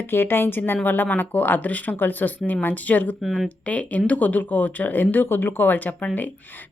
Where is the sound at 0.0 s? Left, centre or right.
Left.